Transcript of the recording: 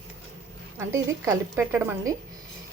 అంటే ఇది కలిపి పెట్టడం అండి.